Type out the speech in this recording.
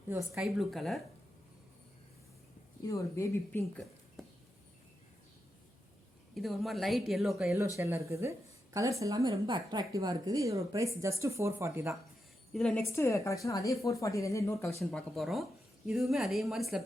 இது ஒரு sky blue colour. இது ஒரு பேபி பிங்க். இது ஒரு மாதிரி light yellow yellow ஷேடில் இருக்குது. கலர்ஸ் எல்லாமே ரொம்ப அட்ராக்டிவாக இருக்குது. இதோட ப்ரைஸ் ஜஸ்ட்டு 440 தான். இதில் நெக்ஸ்ட் கலெக்ஷன் அதே 440 ரேஞ்சு இன்னொரு கலெக்ஷன் பார்க்க போகிறோம். இதுவுமே அதே மாதிரி ஸ்லப்.